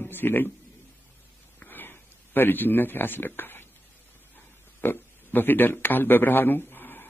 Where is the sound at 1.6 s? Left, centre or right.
Left.